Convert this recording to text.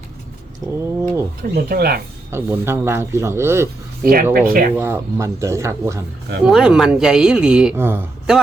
โอ้ ทั้งบนทั้งล่าง ทั้งบนทั้งล่างพี่น้องเอ้ย ปู่ก็บอกอยู่ว่ามั่นใจคักว่าหั่น ครับ โอ้ย มั่นใจอีหลี แต่ว่